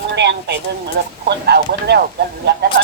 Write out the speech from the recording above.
มื้อแลงไปเบิ่งรถคนเอาเบิดแล้ว ก็เหลือแต่เท่า